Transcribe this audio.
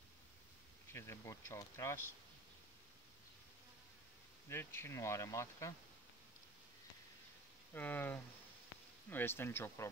Ce de bot ce-au tras. Deci nu are matcă. Nu este nicio problemă.